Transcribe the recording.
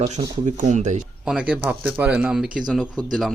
Production খুবই কম দেয়। অনেকে ভাবতে পারেন আমি কি জন্য খুদ দিলাম।